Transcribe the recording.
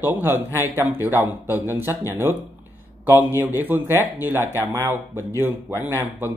Tốn hơn 200 triệu đồng từ ngân sách nhà nước. Còn nhiều địa phương khác như là Cà Mau, Bình Dương, Quảng Nam, vân.